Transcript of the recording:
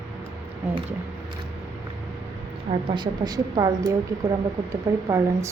এই যে, আর পাশাপাশি পার্ল দিয়েও কী করে আমরা করতে পারি, পার্ল অ্যান্ড।